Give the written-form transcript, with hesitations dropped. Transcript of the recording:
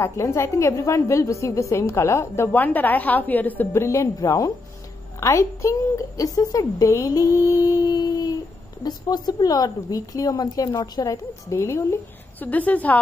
Lens. I think everyone will receive the same color. The one that I have here is the Brilliant Brown. I think, is this a daily disposable or weekly or monthly? I'm not sure. I think it's daily only. So this is how